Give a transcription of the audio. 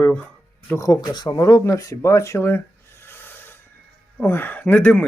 Духовка саморобна, всі бачили. Ой, не димить.